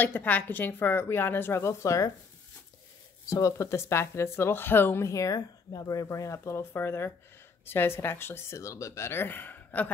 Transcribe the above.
Like the packaging for Rihanna's Reb'l Fleur. So we'll put this back in its little home here. I'll bring it up a little further so you guys can actually see a little bit better. Okay.